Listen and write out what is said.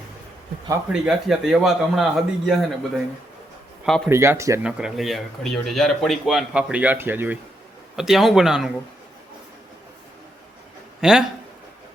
ફાફડી ગાંઠિયા તો એવા તો હમણાં હદી ગયા છે ને બધાને. ફાફડી ગાંઠિયા જ નકરા લઈ આવે ઘડી ઘડી, જ્યારે પડી કોઈ ફાફડી ગાંઠિયા જોઈ. અત્યારે શું બનાવવાનું કહું? હે?